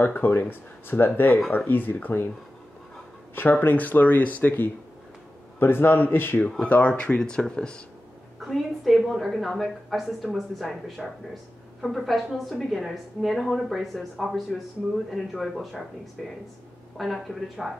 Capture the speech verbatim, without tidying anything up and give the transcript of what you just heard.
Coatings so that they are easy to clean. Sharpening slurry is sticky, but it's not an issue with our treated surface. Clean, stable, and ergonomic, our system was designed for sharpeners. From professionals to beginners, Nanohone Abrasives offers you a smooth and enjoyable sharpening experience. Why not give it a try?